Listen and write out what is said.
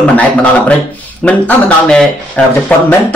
ម៉ាណែតមកដល់អាមេរិក មិនមកដល់នៅជប៉ុន មិន។